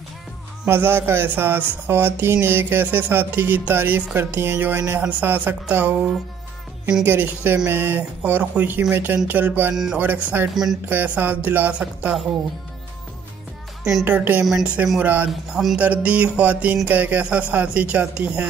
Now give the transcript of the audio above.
मज़ा का एहसास। ख़वातीन एक ऐसे साथी की तारीफ़ करती हैं जो इन्हें हंसा सकता हो, इनके रिश्ते में और ख़ुशी में चंचलपन और एक्साइटमेंट का एहसास दिला सकता हो। इंटरटेनमेंट से मुराद हमदर्दी। ख़वातीन का एक ऐसा साथी चाहती हैं।